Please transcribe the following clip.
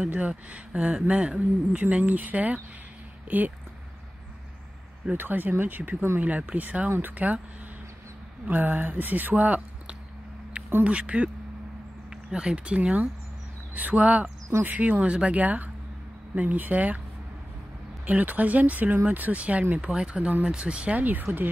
Mode du mammifère. Et le troisième mode, je ne sais plus comment il a appelé ça, en tout cas, c'est soit on bouge plus, le reptilien, soit on fuit, on se bagarre, mammifère. Et le troisième, c'est le mode social. Mais pour être dans le mode social, il faut